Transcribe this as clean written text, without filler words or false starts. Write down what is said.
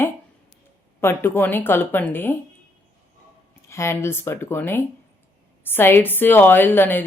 పట్టుకొని కలపండి. హ్యాండిల్స్ పట్టుకొని సైడ్స్ ఆయిల్ అనేది.